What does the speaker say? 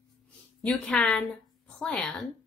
You can plan.